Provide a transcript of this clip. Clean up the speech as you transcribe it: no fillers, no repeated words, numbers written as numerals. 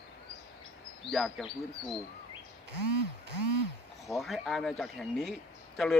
อยากจะฟื้นฟู ขอให้อาณาจักรแห่งนี้เจริญ